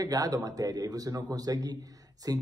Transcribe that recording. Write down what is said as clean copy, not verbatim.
Apegado à matéria e você não consegue sentir.